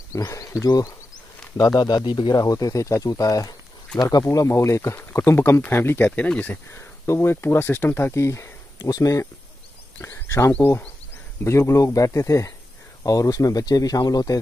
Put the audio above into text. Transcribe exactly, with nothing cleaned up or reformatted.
जो दादा दादी वगैरह होते थे, चाचू ताया, घर का पूरा माहौल एक कुटुंबकम फैमिली कहते हैं ना जिसे, तो वो एक पूरा सिस्टम था कि उसमें शाम को बुजुर्ग लोग बैठते थे और उसमें बच्चे भी शामिल होते।